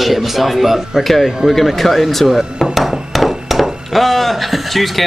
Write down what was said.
Shit myself, but okay, we're going to cut into it. Choose care.